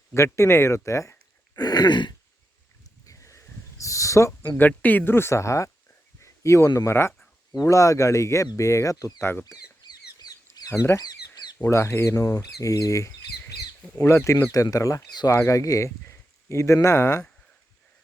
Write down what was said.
ಗಟ್ಟಿನೇ ಇರುತ್ತೆ. ಸೊ ಗಟ್ಟಿ ಇದ್ದರೂ ಸಹ ಈ ಒಂದು ಮರ ಹುಳಗಳಿಗೆ ಬೇಗ ತುತ್ತಾಗುತ್ತೆ. ಅಂದರೆ ಹುಳ ಏನು ಈ ಹುಳ ತಿನ್ನುತ್ತೆ ಅಂತಾರಲ್ಲ, ಸೊ ಹಾಗಾಗಿ ಇದನ್ನು.